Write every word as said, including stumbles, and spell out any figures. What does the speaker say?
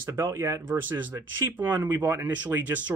The belt yet versus the cheap one we bought initially just sort